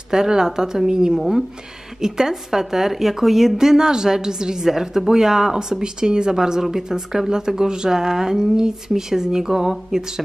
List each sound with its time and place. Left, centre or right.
0.1 s a woman's voice: centre